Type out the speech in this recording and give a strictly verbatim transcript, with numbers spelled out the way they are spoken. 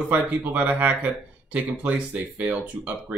Notify people that a hack had taken place. They failed to upgrade.